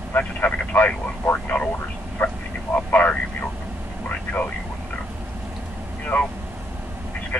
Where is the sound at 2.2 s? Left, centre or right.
Left.